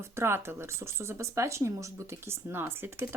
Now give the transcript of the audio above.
Втратили ресурсозабезпечення, можуть бути якісь наслідки.